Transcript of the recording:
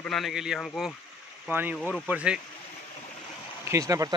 बनाने के लिए हमको पानी और ऊपर से खींचना पड़ता।